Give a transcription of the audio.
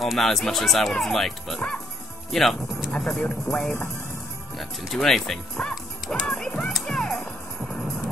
Well, not as much as I would have liked, but, you know. Attribute wave. That didn't do anything.